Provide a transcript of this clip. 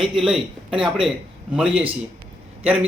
માહિતી લઈ અને આપણે મળીએ છીએ. ત્યારે.